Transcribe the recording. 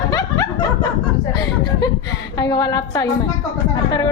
అయ్యో వాళ్ళ అత్త, ఈమె అత్తరు.